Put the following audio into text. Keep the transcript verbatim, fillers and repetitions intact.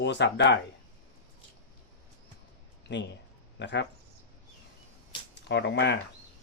รศัพท์ได้ นี่นะครับ ถอดออกมา